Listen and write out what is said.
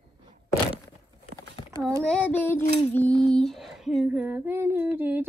Call it V.